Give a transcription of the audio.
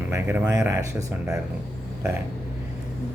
ഭയങ്കരമായ റാഷസ് ഉണ്ടായിരുന്നു അല്ലേ?